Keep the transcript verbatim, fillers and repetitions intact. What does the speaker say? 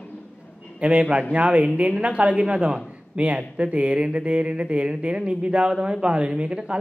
හැබැයි ප්‍රඥාව එන්න එන්න නම් කලකිරෙනවා තමයි. මේ ඇත්ත තේරෙන්න තේරෙන්න තේරෙන්න තේරෙන්න නිබ්බිදාව තමයි පහළ වෙන්නේ. මේකට.